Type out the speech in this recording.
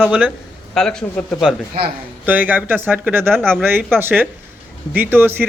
বলে কালেকশন করতে পারবে। হ্যাঁ হ্যাঁ। তো এই গাভিটা সাইড করে দেন। আমরা এই পাশে দ্বিতীয়।